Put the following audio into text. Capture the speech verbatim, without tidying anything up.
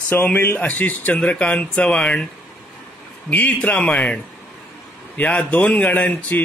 सौमिल आशिष चंद्रकांत चव्हाण, गीत रामायण या दोन गाण्यांची.